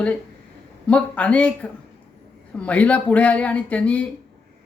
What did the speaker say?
मग अनेक महिला पुढे आल्या आणि त्यांनी.